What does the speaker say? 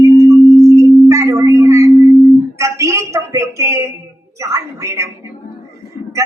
छोटी सी पैरोडी है, कदी तो बेके क्या नबेड़ूं।